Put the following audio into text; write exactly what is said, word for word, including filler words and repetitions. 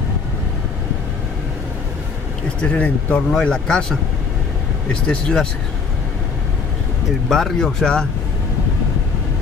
Este es el entorno de la casa. Este es las, el barrio, o sea,